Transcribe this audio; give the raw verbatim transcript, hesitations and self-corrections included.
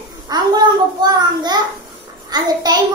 அவங்களும் அங்க போறாங்க. அந்த டைம்.